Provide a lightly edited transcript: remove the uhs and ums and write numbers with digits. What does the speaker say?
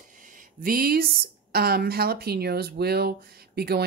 These jalapenos will be going